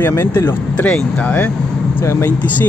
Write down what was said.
Obviamente los 30, ¿eh? O sea, en 25.